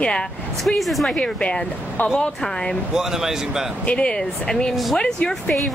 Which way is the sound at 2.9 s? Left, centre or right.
Centre.